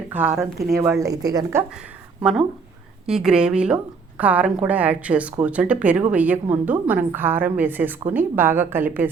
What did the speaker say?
కారం తినేవాళ్ళు అయితే కనుక మనం ఈ గ్రేవీలో కారం కూడా యాడ్ చేసుకోవచ్చు. అంటే పెరుగు వేయకముందు మనం కారం వేసేసుకుని బాగా కలిపేసి.